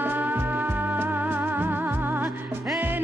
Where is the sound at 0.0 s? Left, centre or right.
Right.